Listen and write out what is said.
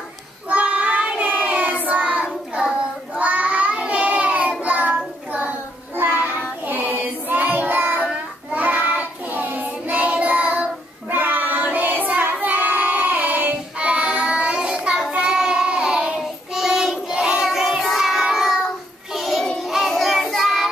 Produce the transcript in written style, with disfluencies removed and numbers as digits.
White is blanco, white is blanco. Black is negro, black is negro. Brown is café, brown is café. Pink is rosado, pink is rosado.